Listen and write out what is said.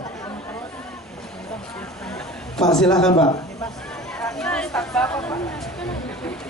Pak, silahkan Pak.